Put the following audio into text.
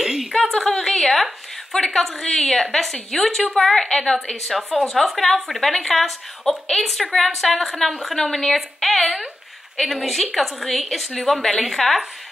Categorieën. Voor de categorie Beste YouTuber. En dat is voor ons hoofdkanaal, voor de Bellinga's. Op Instagram zijn we genomineerd. En in de muziekcategorie is Luan Bellinga.